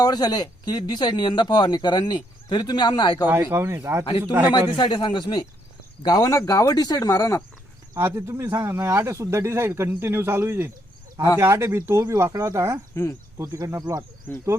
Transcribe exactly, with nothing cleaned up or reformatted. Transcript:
वर्षाले की डिसाईड यंदा फवारणी करांनी तरी तुम्ही आमना ऐकावं नाही. ऐकाव नाही. आता सुद्धा आणि तुम्हाला ऐकाव नाही. माहितीसाठी सांगस मी, गावाना गाव डिसाईड मारा ना. आता तुम्ही सांगा ना, आटे सुद्धा डिसाईड कंटिन्यू चालू आहे. आता आटे बी तो बी वाकडा होता हा. हम्म. तो तिकडनं प्लॉट हम्म. तो.